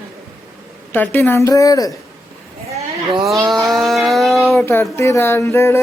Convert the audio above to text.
1300. Wow, 1300.